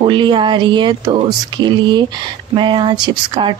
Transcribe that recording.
होली आ रही है तो उसके लिए मैं यहाँ चिप्स काट।